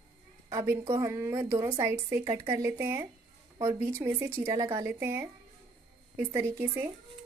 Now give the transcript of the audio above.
अब इनको हम दोनों साइड से कट कर लेते हैं और बीच में से चीरा लगा लेते हैं इस तरीके से।